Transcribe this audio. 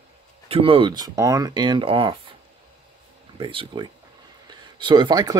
Two modes, on and off, basically. So if I click